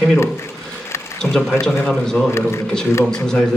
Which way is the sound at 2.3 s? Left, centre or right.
Left.